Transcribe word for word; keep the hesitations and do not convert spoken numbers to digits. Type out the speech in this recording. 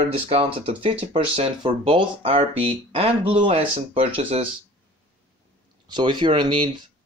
Discounted at fifty percent for both R P and Blue Essence purchases. So if you're in need